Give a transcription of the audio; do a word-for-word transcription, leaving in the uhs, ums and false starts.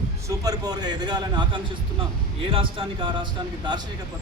Super పవర్గా ఎదగాలని ఆకాంక్షిస్తున్నాం. ఏ రాష్ట్రానికి ఆ రాష్ట్రానికి దార్శనిక.